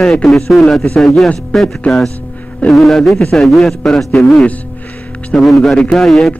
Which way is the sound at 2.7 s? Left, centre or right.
Centre.